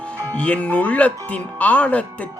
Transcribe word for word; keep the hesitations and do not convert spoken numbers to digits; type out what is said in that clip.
என் உள்ளத்தின் ஆழத்திற்கு.